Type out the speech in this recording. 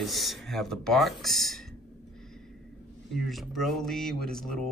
Have the box. Here's Broly with his little